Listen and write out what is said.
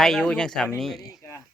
อยู่ยังส่ำนี้